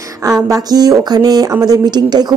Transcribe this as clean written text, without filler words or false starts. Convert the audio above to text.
বাকি ওখানে আমাদের মিটিংটাই খুব।